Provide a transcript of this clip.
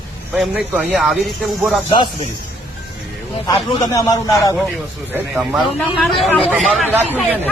પણ એમ નહીં તો અહીંયા આવી રીતે ઊભો રાખશો? 10 મિનિટ આટલું તમે અમારું ના રાખો. એ તમારું જ રાખ્યું છે ને.